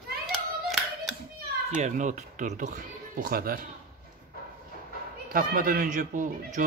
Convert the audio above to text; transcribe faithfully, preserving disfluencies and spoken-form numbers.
Yerine oturtturduk. Bu kadar. Takmadan önce bu